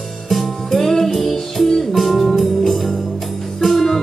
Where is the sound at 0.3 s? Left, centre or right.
Centre.